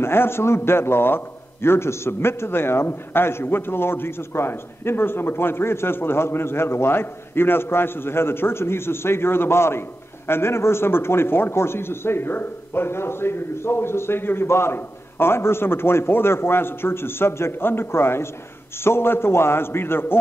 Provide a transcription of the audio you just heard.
Absolute deadlock, you're to submit to them as you would to the Lord Jesus Christ. In verse number 23, it says, for the husband is the head of the wife, even as Christ is the head of the church, and he's the Savior of the body. And then in verse number 24, of course, he's a Savior, but he's not a Savior of your soul, he's a Savior of your body. All right, verse number 24, therefore, as the church is subject unto Christ, so let the wives be to their own